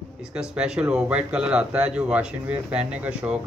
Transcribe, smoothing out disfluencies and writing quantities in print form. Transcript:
इसका special of white colour आता है, जो wash and where पहनने का शौक।